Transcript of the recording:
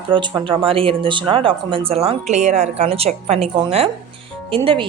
Approach பண்ணுற மாதிரி இருந்துச்சுன்னா டாக்குமெண்ட்ஸ் எல்லாம் கிளியராக இருக்கான்னு செக் பண்ணிக்கோங்க. இந்த.